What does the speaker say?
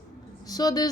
So this